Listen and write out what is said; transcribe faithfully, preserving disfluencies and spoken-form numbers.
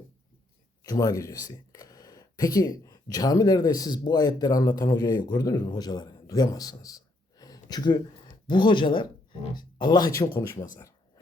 Cuma gecesi. Peki camilerde siz bu ayetleri anlatan hocayı gördünüz mü hocaları? Duyamazsınız. Çünkü bu hocalar Allah için konuşmazlar.